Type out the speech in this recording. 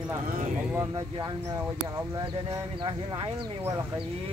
اللهم اجعلنا واجعل أولادنا من أهل العلم والخير.